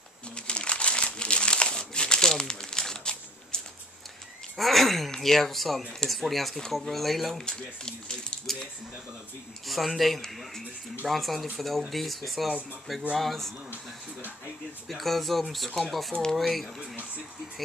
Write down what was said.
What's up? Yeah, what's up? It's 40 ounce King Cobra Lalo. Sunday. Brown Sunday for the ODs. What's up? Big Roz. Because of Mr. Compa 408.